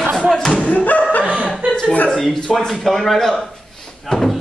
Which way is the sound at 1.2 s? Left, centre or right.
Right.